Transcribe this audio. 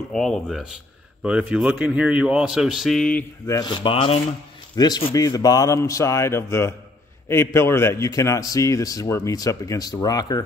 All of this. But if you look in here, you also see that the bottom, this would be the bottom side of the A-pillar that you cannot see. This is where it meets up against the rocker.